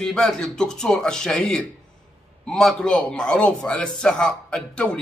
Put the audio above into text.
تدريبات للدكتور الشهير ماكلور، معروف على الساحة الدولية.